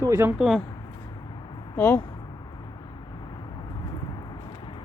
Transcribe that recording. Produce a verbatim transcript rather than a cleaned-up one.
Ito, isang to. Oh.